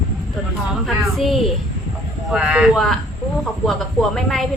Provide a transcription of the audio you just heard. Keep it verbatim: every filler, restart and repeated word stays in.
ต้นหอมผักซี่ ข้าวคั่วโอ้ข้าวคั่วกับคั่วไม่ไหม้พี่